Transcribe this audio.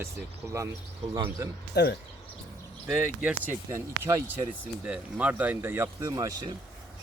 Kullandım. Evet. Ve gerçekten 2 ay içerisinde Mart ayında yaptığım aşı.